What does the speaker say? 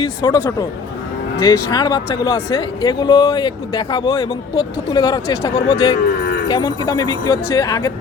ছোট ছোট যে ষাঁড় বাচ্চাগুলো আছে এগুলো একটু দেখাবো এবং তথ্য তুলে ধরার চেষ্টা করব যে কেমন কি দামে বিক্রি হচ্ছে, আগের।